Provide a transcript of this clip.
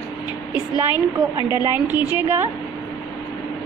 इस लाइन को अंडरलाइन कीजिएगा।